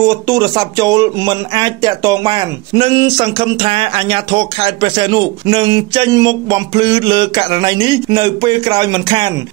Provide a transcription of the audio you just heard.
ោះទូរស័ព្ទចូលមិនអាចតាក់ទងបាន និងសង្ឃឹមថាអាជ្ញាធរខេត្តព្រះសីហនុនឹងចេញមុខបំភ្លឺលើករណីនេះនៅពេលក្រោយមិនខាន។